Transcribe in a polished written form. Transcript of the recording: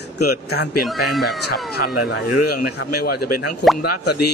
เกิดการเปลี่ยนแปลงแบบฉับพลันหลาย ๆ เรื่องนะครับ ไม่ว่าจะเป็นทั้งคนรักก็ดี